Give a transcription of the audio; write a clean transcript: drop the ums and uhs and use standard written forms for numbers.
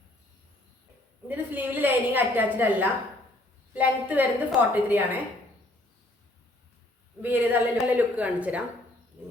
ഇതിന് സ്ലീവിൽ lining attached അല്ല. Length വരുന്നത് 43 ആണ്. വിയർ ചെയ്ത് നല്ല ലുക്ക് കാണിച്ചു തരാം.